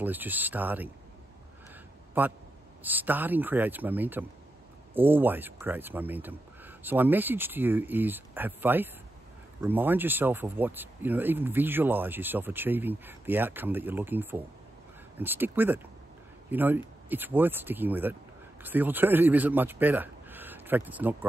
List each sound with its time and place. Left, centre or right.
0.0 s speech: centre
2.2 s a man's voice: centre